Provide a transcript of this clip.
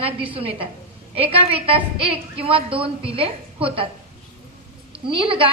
दिसून येतात. एका वेतास एक किंवा दोन पिले होतात. नीलगाय.